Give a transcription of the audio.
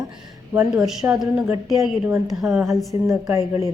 ಒಂದು ವರ್ಷ ಆದ್ರೂ ಗಟ್ಟಿಯಾಗಿರುವಂತಹ ಹಲಸಿನಕಾಯಿಗಳಿರುತ್ತೆ.